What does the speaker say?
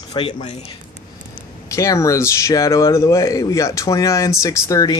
If I get my camera's shadow out of the way, we got 29, 630,